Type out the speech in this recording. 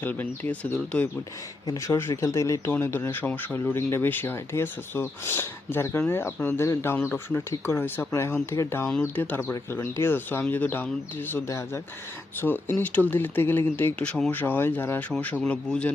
খেলবেন, ঠিক আছে? দ্রুত এখানে সরাসরি খেলতে গেলে একটু অনেক ধরনের সমস্যা হয়, লোডিংটা বেশি হয়, ঠিক আছে? সো যার কারণে আপনাদের ডাউনলোড অপশনটা ঠিক করা হয়েছে, আপনারা এখন থেকে ডাউনলোড দিয়ে তারপরে খেলবেন, ঠিক আছে? সো আমি যেহেতু ডাউনলোড দিয়েছি, সো দেখা যাক। সো ইনস্টল দিতে গেলে কিন্তু একটু সমস্যা হয়, যারা সমস্যাগুলো বুঝেন।